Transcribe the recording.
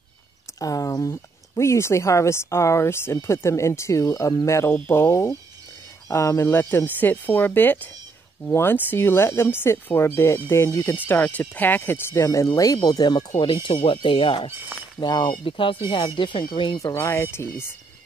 We usually harvest ours and put them into a metal bowl and let them sit for a bit. Once you let them sit for a bit, then you can start to package them and label them according to what they are. Now, because we have different green varieties,